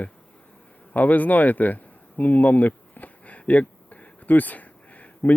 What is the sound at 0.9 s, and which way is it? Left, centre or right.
Speech, left.